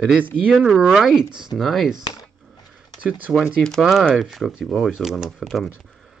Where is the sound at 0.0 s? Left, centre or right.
Centre.